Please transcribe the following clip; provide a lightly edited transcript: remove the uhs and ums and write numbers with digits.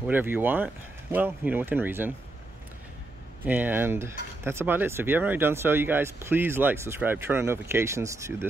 Whatever you want. Well, you know, within reason. And that's about it. So if you haven't already done so, you guys, please like, subscribe, turn on notifications to the